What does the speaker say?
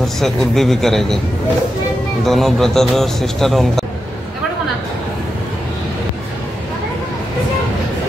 से उर्वी भी करेगी। दोनों ब्रदर और सिस्टर उनका।